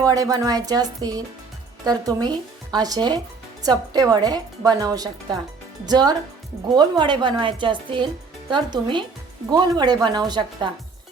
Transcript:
वडे बनवायचे असतील तर तुम्ही असे चपटे वडे बनवू शकता. जर गोल वडे बनवायचे असतील तर तुम्ही गोल वडे बनवू शकता.